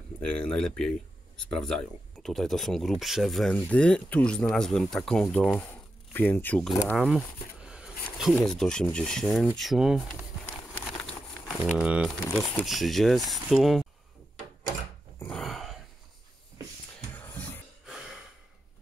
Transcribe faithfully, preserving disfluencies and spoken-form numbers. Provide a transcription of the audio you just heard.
Najlepiej sprawdzają. Tutaj to są grubsze wędy. Tu już znalazłem taką do pięciu gram. Tu jest do osiemdziesięciu, do stu trzydziestu.